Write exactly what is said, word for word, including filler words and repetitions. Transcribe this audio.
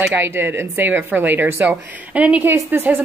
Like I did and save it for later. So in any case, this has